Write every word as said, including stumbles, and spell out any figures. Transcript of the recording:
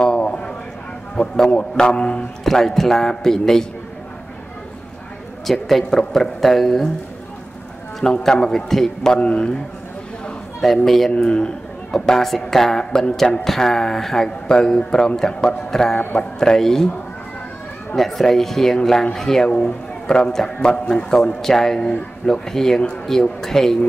ឧត្តមឧត្តមថ្លៃថ្លាពីនេះ ជាកិច្ចប្រព្រឹត្តទៅក្នុងកម្មវិធីបុណ្យ ដែលមានឧបាសិកាបិណ្ឌចន្ទថាហៅពៅ ព្រមទាំងបុត្រាបុត្រី អ្នកស្រីហៀងឡាងហៀវ ព្រមទាំងបុត្រនិងកូនចៅ លោកហៀងអៀវខេង។